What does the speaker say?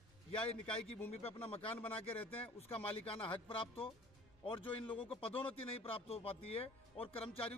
या ये निकाय की भूमि पर अपना मकान बना के रहते हैं उसका मालिकाना हक प्राप्त हो, और जो इन लोगों को पदोन्नति नहीं प्राप्त हो पाती है और कर्मचारियों।